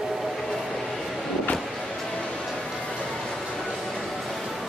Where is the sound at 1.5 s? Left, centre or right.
Centre.